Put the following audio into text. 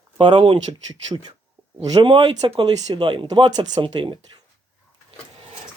Поролончик чуть-чуть вжимається, коли сідаємо. 20 см.